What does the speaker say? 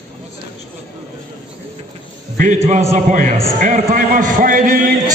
Битва за пояс. Эртаймаш Fighting.